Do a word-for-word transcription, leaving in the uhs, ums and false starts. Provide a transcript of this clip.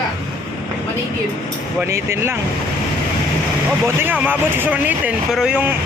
one eighteen. one eighteen lang. Oh, buti nga, umabot siya sa one eighteen, pero yung